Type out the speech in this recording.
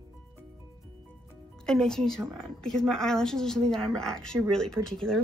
It makes me so mad because my eyelashes are something that I'm actually really particular